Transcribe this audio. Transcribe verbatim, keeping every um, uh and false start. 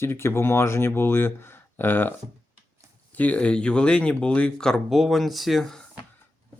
Тільки бумажні були. Е, ті, е, ювілейні були карбованці.